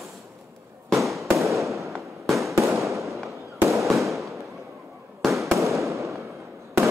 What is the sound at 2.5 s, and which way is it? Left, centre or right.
Fireworks, right.